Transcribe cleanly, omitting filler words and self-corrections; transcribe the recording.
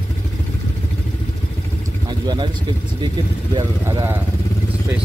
Majuan aja sedikit biar ada space.